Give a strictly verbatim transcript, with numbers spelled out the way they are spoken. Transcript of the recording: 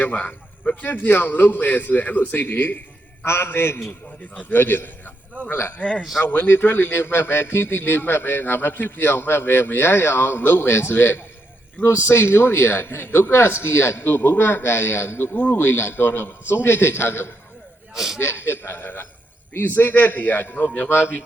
မှာမဖြစ်ဖြစ်အောင်လုပ်မယ်ဆိုရင်အဲ့လိုစိတ်တွေအားနည်းနေပေါ့ကျွန်တော်ပြောချင်တယ်ဟုတ်လား။ငါဝင်လေထွက်လေလေးမှတ်မယ်ထိတိလေးမှတ်မယ်ငါမဖြစ်ဖြစ်အောင်မှတ်မယ်မရရအောင်လုပ်မယ်ဆိုရဲဒီလိုစိတ်မျိုးတွေကဒီဒုက္ခစတိယဒီလိုဗုဒ္ဓဂါယဒီလိုဥရုဝေလတော်တော့ဆုံးဖြတ်ချက်ချခဲ့ပါဒီအနှစ်သာရကဒီစိတ်ဓာတ်တွေကကျွန်တော်မြန်မာပြည်။